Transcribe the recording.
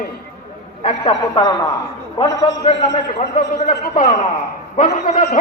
একটা প্রতারণা, গণতন্ত্রের নামে গণতন্ত্রের প্রতারণা, গণতন্ত্রের।